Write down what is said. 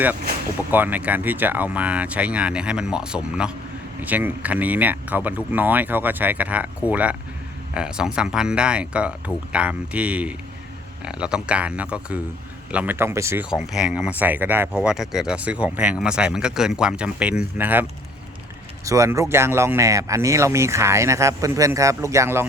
ลือกอุปกรณ์ในการที่จะเอามาใช้งานเนี่ยให้มันเหมาะสมเนาะอย่างเช่นคันนี้เนี่ยเขาบรรทุกน้อยเขาก็ใช้กระทะคู่ละ2-3 พันได้ก็ถูกตามที่ เราต้องการเนาะก็คือเราไม่ต้องไปซื้อของแพงเอามาใส่ก็ได้ เพราะว่าถ้าเกิดเราซื้อของแพงเอามาใส่มันก็เกินความจำเป็นนะครับ ส่วนลูกยางรองแหนบ อันนี้เรามีขายนะครับ เพื่อนๆครับ ลูกยางรอง